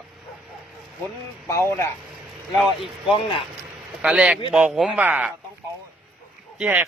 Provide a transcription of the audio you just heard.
ผลเป่าน่ะแล้วอีกกองน่ะ ตอนแรกบอกผมว่า ต้องเป่า ที่ให้